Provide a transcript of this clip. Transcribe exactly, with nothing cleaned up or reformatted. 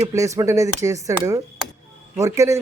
Placement అనేది చేస్తాడు. Work అనేది.